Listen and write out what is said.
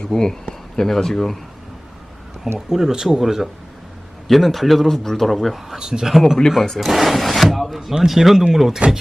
그리고 얘네가 지금 막 꼬리로 치고 그러죠. 얘는 달려들어서 물더라고요. 아, 진짜? 한번 물릴 뻔했어요. 아니, 이런 동물을 어떻게.